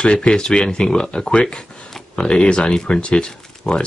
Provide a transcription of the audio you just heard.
It appears to be anything but a quick, but it is only printed, well,